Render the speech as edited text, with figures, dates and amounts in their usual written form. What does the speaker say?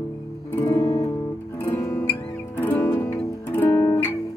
(no speech)